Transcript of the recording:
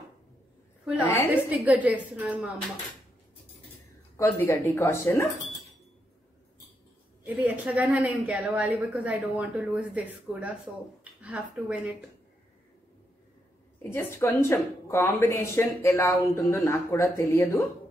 Full artistic గా చేస్తున్నారు మా అమ్మ. కొద్దిగా డికాషన్. ఇది ఎట్లాగైనా నేను గెలవాలి because I don't want to lose this కూడా, so I have to win it. Just కొంచెం కాంబినేషన్ ఎలా ఉంటుందో నాకు కూడా తెలియదు.